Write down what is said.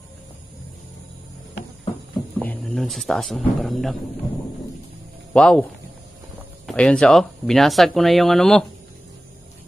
Ayan, nandun sa taas ang paramdam. Wow! Ayun siya oh, binasag ko na yung ano mo.